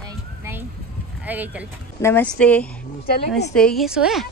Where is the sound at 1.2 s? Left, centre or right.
Centre.